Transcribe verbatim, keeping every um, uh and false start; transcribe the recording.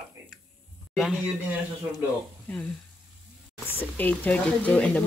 Yun din na sa suldok. Yan. It's eight thirty-two in the